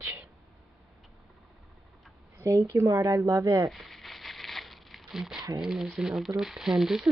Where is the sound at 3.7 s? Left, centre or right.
Centre.